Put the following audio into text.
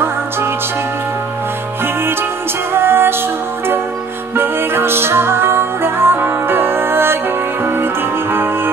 光记起，已经结束的，没有商量的余地。